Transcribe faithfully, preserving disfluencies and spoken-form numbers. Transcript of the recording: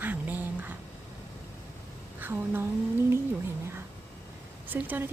หางแดงค่ะ เขาน้องนิ่งๆอยู่เห็นไหมคะ ซึ่งเจ้าหน้าที่